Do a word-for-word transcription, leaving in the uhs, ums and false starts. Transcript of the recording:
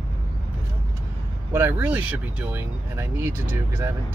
You know, what I really should be doing, and I need to do because I haven't